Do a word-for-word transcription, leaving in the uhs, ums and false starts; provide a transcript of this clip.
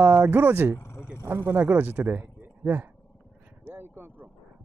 Uh, Groji. Okay. I'm gonna Groji today. Okay. Yeah. Where are you coming from?